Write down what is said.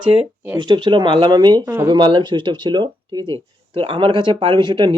Switch off ছিল, মারলাম আমি, সবে মারলাম, সুইচ অফ ছিল, ঠিক আছে। তো আমার কাছে পারমিশনটা।